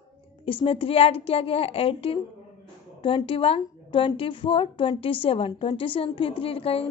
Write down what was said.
इसमें 3 ऐड किया गया है, 18, 21, 24, 27, 27 फिर 3 करेंगे।